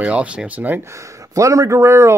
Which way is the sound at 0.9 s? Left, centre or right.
Right.